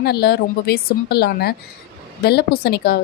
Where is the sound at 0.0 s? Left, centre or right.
Left.